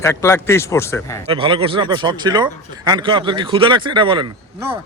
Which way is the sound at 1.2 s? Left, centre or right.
Centre.